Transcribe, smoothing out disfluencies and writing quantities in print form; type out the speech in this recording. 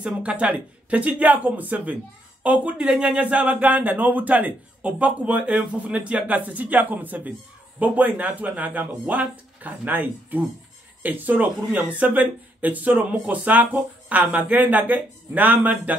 Mu katale tekijjaako Museveni. Okuddira ennyaanya z'Abaganda n'obutale obakuba enfuufu ne teargas tekijjaako Museveni. Bobi Wine n'atula n'agamba, "What can I do ekisobola okulumya Museveni, ekisobola omukosaako amagenda ge n'amadda?"